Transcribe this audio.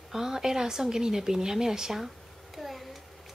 哦，Ella 送给你的笔，你还没有削？对啊。